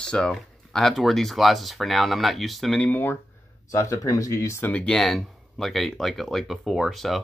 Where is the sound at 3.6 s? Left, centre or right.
Left.